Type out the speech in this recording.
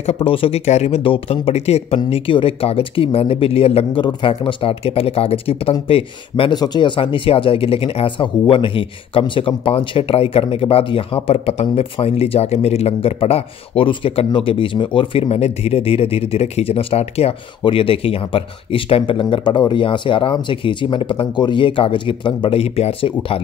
देखा पड़ोसियों की कैरी में दो पतंग पड़ी थी, एक पन्नी की और एक कागज की। मैंने भी लिया लंगर और फेंकना स्टार्ट किया पहले कागज की पतंग पे। मैंने सोचा आसानी से आ जाएगी, लेकिन ऐसा हुआ नहीं। कम से कम 5-6 ट्राई करने के बाद यहाँ पर पतंग में फाइनली जाके मेरी लंगर पड़ा और उसके कन्नों के बीच में। और फिर मैंने धीरे धीरे धीरे धीरे खींचना स्टार्ट किया और ये देखिए यहाँ पर इस टाइम पर लंगर पड़ा और यहाँ से आराम से खींची मैंने पतंग को और ये कागज़ की पतंग बड़े ही प्यार से उठा ली।